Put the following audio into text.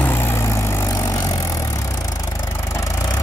(no speech)